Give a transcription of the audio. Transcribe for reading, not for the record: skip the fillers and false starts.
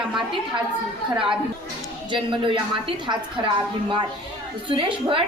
मातीत हाच खरा अभिमान, जन्मलो या मातीत हाच खरा अभिमान. सुरेश भट.